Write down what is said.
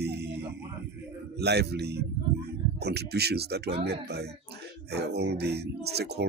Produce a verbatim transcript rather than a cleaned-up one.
The lively contributions that were made by uh, all the stakeholders.